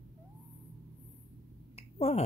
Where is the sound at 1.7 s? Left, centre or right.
Left.